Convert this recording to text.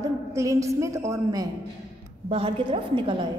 Clint Smith और मैं बाहर की तरफ निकल आए।